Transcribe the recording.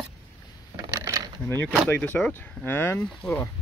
And then you can take this out and voila.